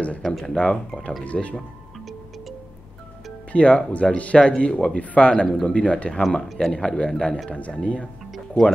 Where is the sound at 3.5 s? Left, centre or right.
Left.